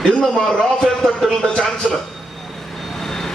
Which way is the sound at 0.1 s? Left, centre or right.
Left.